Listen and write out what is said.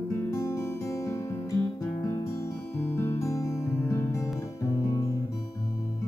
(no speech)